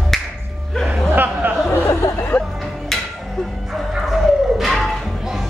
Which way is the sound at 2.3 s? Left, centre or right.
Left.